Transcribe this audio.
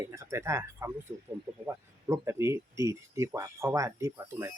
นะครับ แต่ถ้าความรู้สึกผมผมบอกว่าลบแบบนี้ดีกว่า เพราะว่าดีกว่าตรงไหน